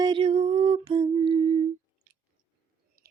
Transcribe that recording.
രൂപം.